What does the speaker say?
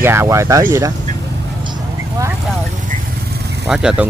Gà hoài tới gì đó. Quá trời luôn. Quá trời tội.